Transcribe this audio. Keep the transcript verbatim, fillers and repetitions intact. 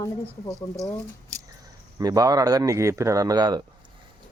నన్ను తీసుకుపోకుండ్రు. మీ బావని అడగని నీకు చెప్పిన, నన్ను కాదు.